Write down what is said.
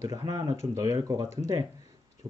하나하나 좀 넣어야 할 것 같은데.